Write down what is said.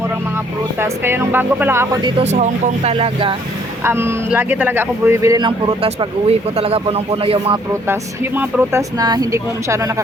Murang mga prutas. Kaya nung bago pa lang ako dito sa Hong Kong talaga, lagi talaga ako bumibili ng prutas. Pag uwi ko talaga punong-puno yung mga prutas. Yung mga prutas na hindi ko masyado.